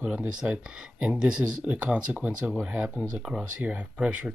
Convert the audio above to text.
Put on this side, and this is the consequence of what happens across here. I have pressure.